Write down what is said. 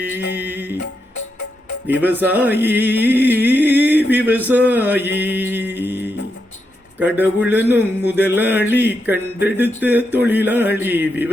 விவசாயி விவசாயி, கடவுளனும் முதலாளி கண்டெடுத்த தொழிலாளி.